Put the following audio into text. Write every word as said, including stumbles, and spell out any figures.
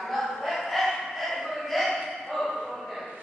No, eh, eh, eh, going there. Oh, going there.